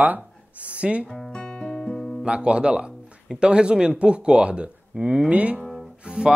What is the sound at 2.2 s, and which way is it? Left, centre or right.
Speech, right.